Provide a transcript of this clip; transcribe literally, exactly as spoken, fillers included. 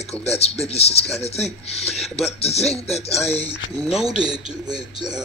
That's biblicist kind of thing. But the thing that I noted with uh,